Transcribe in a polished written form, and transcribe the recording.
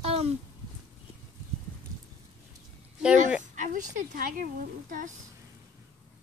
I wish the tiger went with us.